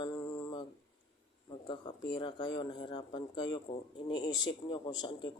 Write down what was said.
Magkakapira kayo, nahirapan kayo kung iniisip nyo kung saan kayo.